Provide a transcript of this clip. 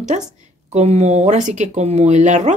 Como ahora sí que como el arroz.